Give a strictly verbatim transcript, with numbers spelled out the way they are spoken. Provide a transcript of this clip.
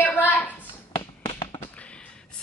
Get wrecked.